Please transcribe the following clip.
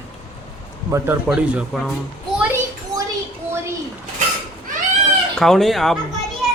Butter પડ્યું છે પણ કોરી કોરી કોરી. ખાવ નહીં આ.